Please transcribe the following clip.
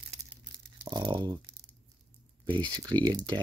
All basically a